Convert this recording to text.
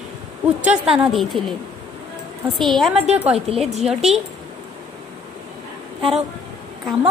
ଉଚ୍ଚ ସ୍ଥାନ ଦେଇଥିଲେ। ଆଉ ସେ ଏହା ମଧ୍ୟ କହିଥିଲେ, ଝିଅଟି ତାର କାମ।